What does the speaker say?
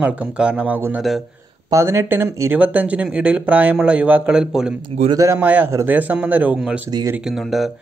കാരണമാകുന്നത്. 18-നും 25-നും ഇടയിൽ പ്രായമുള്ള യുവാക്കളിൽ പോലും ഗുരുതരമായ ഹൃദയ സംബന്ധ രോഗങ്ങൾ സ്ഥിരീകരിക്കുന്നുണ്ട്.